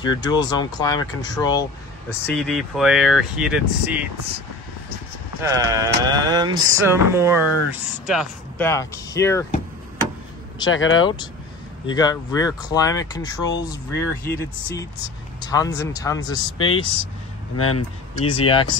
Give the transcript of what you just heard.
Your dual zone climate control, a CD player, heated seats, and some more stuff back here. Check it out. You got rear climate controls, rear heated seats, tons and tons of space, and then easy access.